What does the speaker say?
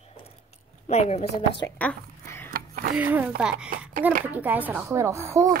My room is a mess right now. But I'm gonna put you guys on a little whole